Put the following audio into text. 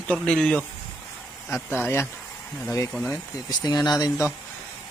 Tornilyo. At ayan, nalagay ko na rin. Testingan natin to.